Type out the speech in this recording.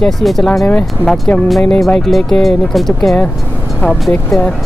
कैसी है चलाने में। बाकी हम नई नई बाइक लेके निकल चुके हैं, अब देखते हैं।